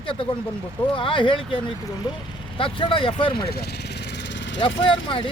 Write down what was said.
ತಗೊಂಡು ಬಂದ್ಬಿಟ್ಟು ಆ ಹೇಳಿಕೆಯನ್ನು ಇಟ್ಟುಕೊಂಡು ತಕ್ಷಣ FIR ಮಾಡಿದ್ದಾರೆ. FIR ಮಾಡಿ.